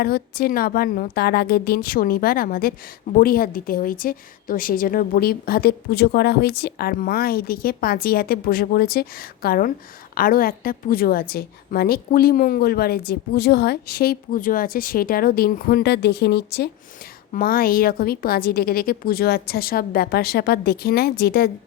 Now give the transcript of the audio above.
হচ্ছে নবান্ন, তার আগের দিন শনিবার আমাদের বড়ি হাত দিতে হয়েছে, তো সেই জন্য বড়ি হাতের পুজো করা হয়েছে। আর মা এদিকে পাঁচি হাতে বসে পড়েছে, কারণ আরও একটা পুজো আছে, মানে কুলি মঙ্গলবারের যে পুজো হয় সেই পুজো আছে, সেটারও দিনক্ষণটা দেখে নিচ্ছে মা। এইরকমই পাঁজি দেখে দেখে পুজো আচ্ছা সব ব্যাপার স্যাপার দেখে নেয়, যেটা।